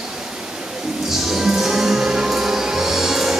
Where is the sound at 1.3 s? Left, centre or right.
Centre.